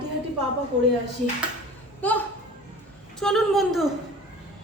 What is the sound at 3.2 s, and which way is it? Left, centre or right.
Speech, centre.